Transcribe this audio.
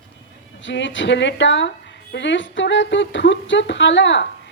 যে ছেলেটা রেস্তোরাঁতে ধুচ্ছে থালা।